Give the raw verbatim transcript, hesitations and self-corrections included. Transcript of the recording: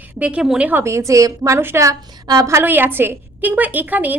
দেখে মনে হবে যে মানুষটা ভালোই আছে, কিংবা এখানে।